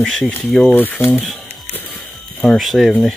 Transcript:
60 yards from us, 170.